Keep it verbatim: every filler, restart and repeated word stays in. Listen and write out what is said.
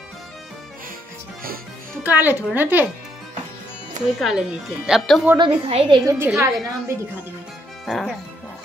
तो काले थोड़े ना थे, कोई काले नहीं थे। अब तो फोटो दिखाई देंगे, दिखा देना, हम भी दिखा देंगे। हाँ।